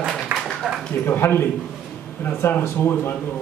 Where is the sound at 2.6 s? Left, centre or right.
Left.